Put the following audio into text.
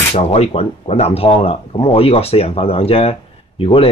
就可以滾滾啖湯啦。咁我呢個四人份量啫。如果你